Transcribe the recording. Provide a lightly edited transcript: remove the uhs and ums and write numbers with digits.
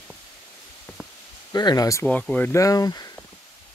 Very nice walkway down.